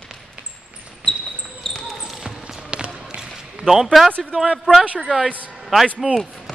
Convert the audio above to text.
Don't pass if you don't have pressure, guys. Nice move.